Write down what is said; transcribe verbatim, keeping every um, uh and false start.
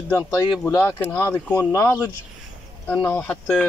جدا طيب، ولكن هذا يكون ناضج انه حتى.